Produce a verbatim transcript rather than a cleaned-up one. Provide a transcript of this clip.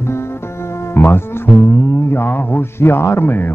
मस्त हूँ या होशियार मैं।